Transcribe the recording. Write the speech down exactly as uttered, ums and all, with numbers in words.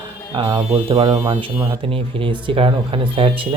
বলতে পারো মান সম্মান হাতে নিয়ে ফিরে এসেছি, কারণ ওখানে স্যার ছিলেন।